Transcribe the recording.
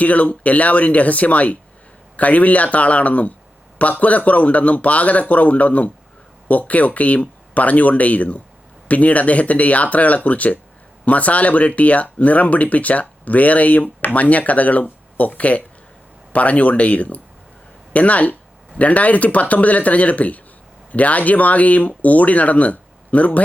കളും എല്ലാവരും രഹസ്യമായി കഴിവില്ലാത്ത ആളാണെന്നും പക്വതക്കുറവുണ്ടെന്നും പാകതക്കുറവുണ്ടെന്നും ഒക്കെയും പറഞ്ഞുകൊണ്ടേയിരുന്നു. പിന്നീട് അദ്ദേഹത്തിന്റെ യാത്രകളെക്കുറിച്ച് മസാല പുരട്ടിയ നിറം പിടിപ്പിച്ച വേറെയും മഞ്ഞക്കഥകളും ഒക്കെ പറഞ്ഞുകൊണ്ടേയിരുന്നു. എന്നാൽ 2019 തെരഞ്ഞെടുപ്പിൽ രാജ്യമാകെയും ഓടി നടന്ന് നിർഭയ.